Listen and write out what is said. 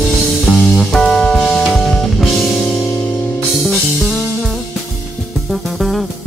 (no speech)